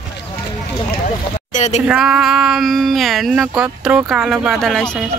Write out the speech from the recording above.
राम, हेर्नु न कत्रो कालो बादल आइसकेको।